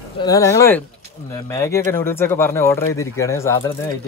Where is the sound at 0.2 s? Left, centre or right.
Centre.